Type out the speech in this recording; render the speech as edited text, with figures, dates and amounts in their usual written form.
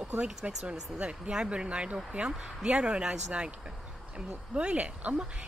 Okula gitmek zorundasınız. Evet, diğer bölümlerde okuyan diğer öğrenciler gibi. Yani bu böyle ama.